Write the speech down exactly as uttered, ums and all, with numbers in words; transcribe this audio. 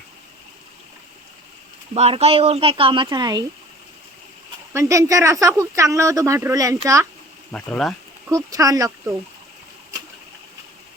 बारका येऊन काय कामाचा नाही, पण त्यांचा रसा खूप चांगला होतो भाटरोल्यांचा. भाटरोला. खूप छान लागतो.